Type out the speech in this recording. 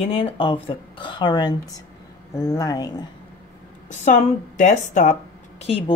Beginning of the current line. Some desktop keyboards.